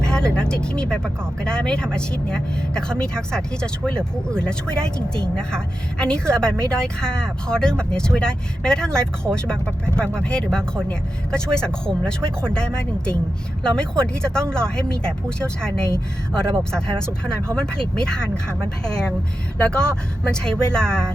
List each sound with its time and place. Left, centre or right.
0.1 s a woman's voice: centre